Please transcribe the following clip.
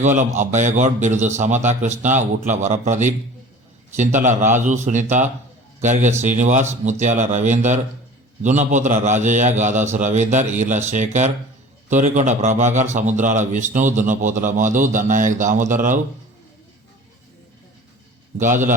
Golem అబ్బయ్యగౌడ్, Birudu Samata Krishna, Ootla వరప్రదీప్, Chintala Raju, Sunitha, గరిగ Srinivas, Mutyala Ravinder, దున్నపోతుల Rajaiah, Gadasu Ravinder, Eerla Shekhar, తోరికొండ Prabhakar, Samudrala Vishnu, దున్నపోతుల Madhu, Dannayak Damodar Rao, Gajula.